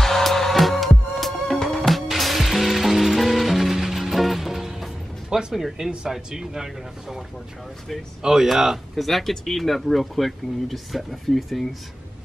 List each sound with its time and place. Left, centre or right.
0.0 s music: centre
5.5 s speech: centre
8.9 s speech: centre